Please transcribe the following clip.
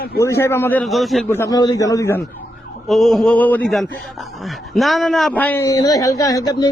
OC সাহেব আমাদের যথেষ্ট হেল্প করছে। আপনারা ওদিক যান, ওদিক যান, ওদিক যান। না না না ভাই, এনারা হালকা হালকা আপনি।